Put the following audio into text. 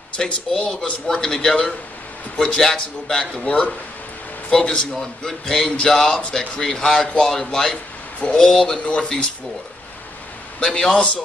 Takes all of us working together to put Jacksonville back to work, focusing on good paying jobs that create higher quality of life for all the Northeast Florida. Let me also